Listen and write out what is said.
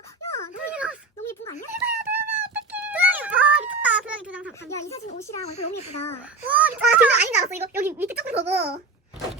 야, 도영이 나왔어. 너무 예쁜 거 아니야? 대박이야, 도영아, 어떡해. 도영이, 와, 미쳤다. 도영이 두 장 다. 야, 이 사진 옷이랑 얼굴 너무 예쁘다. 와, 미쳤다. 와, 도영 아닌 줄 알았어. 이거 여기 밑에 조금 보고.